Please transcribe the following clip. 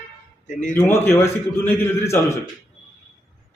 त्यांनी किंवा केवायसी कुठूनही केली तरी चालू शकते.